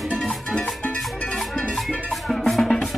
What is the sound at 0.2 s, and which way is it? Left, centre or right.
Music, centre.